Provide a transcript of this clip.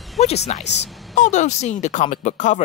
which is nice. Although seeing the comic book cover